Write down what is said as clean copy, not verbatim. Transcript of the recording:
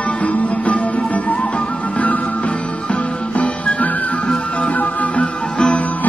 (no speech)